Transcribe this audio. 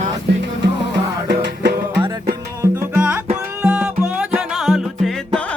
అరటి మోదుగా కుల్లో భోజనాలు చేద్దాం.